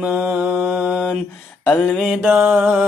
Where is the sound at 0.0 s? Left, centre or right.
Right.